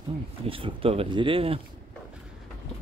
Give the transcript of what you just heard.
Есть фруктовые деревья.